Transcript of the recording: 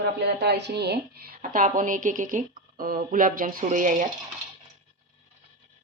आपल्याला तळायची नाही आहे. आता आपण एक एक एक एक गुलाबजाम सोडूया यात.